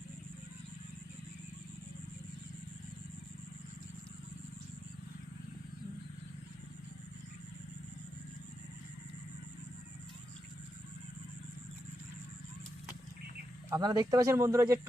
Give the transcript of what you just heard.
আপনারা দেখতে পাচ্ছেন বন্ধুরা যে।